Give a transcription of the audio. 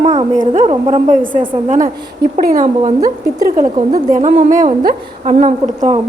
அமையிறது ரொம்ப ரொம்ப விசேஷம் தானே. இப்படி நாம் வந்து பித்ருக்களுக்கு வந்து தினமுமே வந்து அன்னம் கொடுத்தோம்.